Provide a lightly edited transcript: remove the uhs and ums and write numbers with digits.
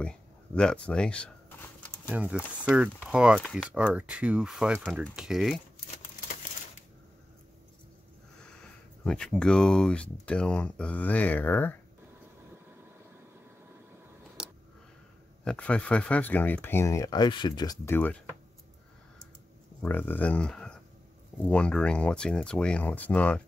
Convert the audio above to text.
That's nice. And the third pot is R2 500K, which goes down there. That 555 is going to be a pain in the... I should just do it rather than wondering what's in its way and what's not.